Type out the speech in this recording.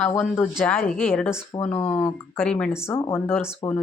ಒಂದು ಜಾರಿಗೆ 2 ಸ್ಪೂನು ಕರಿಮೆಣಸು, 1.5 ಸ್ಪೂನು.